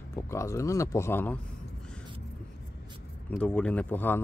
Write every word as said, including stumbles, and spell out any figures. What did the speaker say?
Показую. Ну, непогано. Доволі непогано.